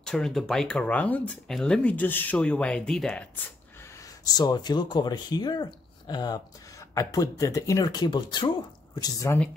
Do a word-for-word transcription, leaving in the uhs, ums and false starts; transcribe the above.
Turn the bike around and let me just show you why I did that. So if you look over here, uh, I put the, the inner cable through, which is running.